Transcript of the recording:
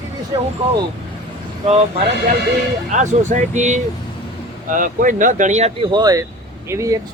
વિશે હું કહું તો મારા ખ્યાલથી આ સોસાયટી કોઈ ન ધણિયાતી હોય એવી એક.